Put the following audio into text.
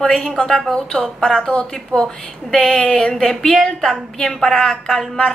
Podéis encontrar productos para todo tipo de piel, también para calmar.